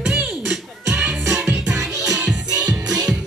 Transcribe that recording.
Me. Dance everybody and sing with.